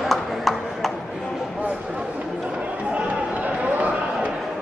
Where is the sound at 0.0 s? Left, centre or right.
Centre.